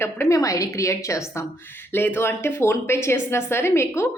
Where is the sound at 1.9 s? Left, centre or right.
Left.